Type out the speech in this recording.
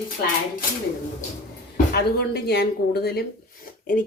Clarity വരുന്നത്. അതുകൊണ്ട് ഞാൻ കൂടുതലും എനിക്ക്.